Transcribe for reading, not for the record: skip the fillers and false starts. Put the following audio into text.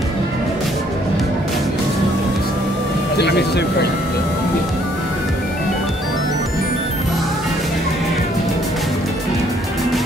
I mean, it's the same.